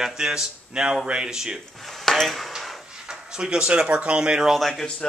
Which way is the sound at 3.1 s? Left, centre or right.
Centre.